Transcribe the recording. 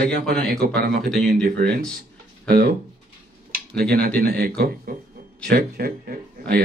Lagyan ko ng echo para makita nyo yung difference. Hello? Lagyan natin ng echo. Check. Ayan.